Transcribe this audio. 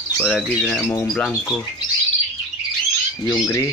Por aquí tenemos un blanco y un gris.